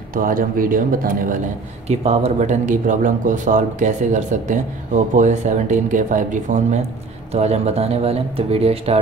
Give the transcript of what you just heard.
तो आज हम वीडियो में बताने वाले हैं कि पावर बटन की प्रॉब्लम को सॉल्व कैसे कर सकते हैं Oppo A17 के 5G phone में। तो आज हम बताने वाले हैं, तो वीडियो स्टार्ट।